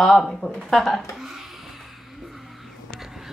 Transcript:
Maple Leaf.